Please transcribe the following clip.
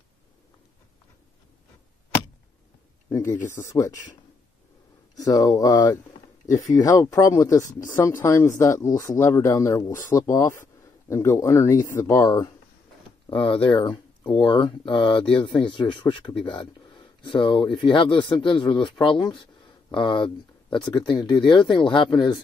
It engages the switch. So if you have a problem with this, sometimes that little lever down there will slip off and go underneath the bar there. Or the other thing is your switch could be bad. So if you have those symptoms or those problems, that's a good thing to do. The other thing that will happen is